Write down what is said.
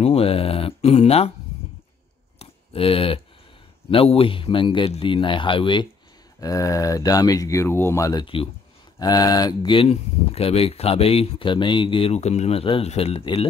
እና ነዊሕ መንገዲ ናይ highway damage ገይርዎ ማለት እዩ። ግን ከበይ ካበይ ከመይ ገይሩ ከም ዝመፀ ዝፈልጥ የለን።